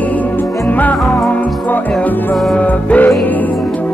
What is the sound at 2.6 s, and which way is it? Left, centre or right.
Music, centre.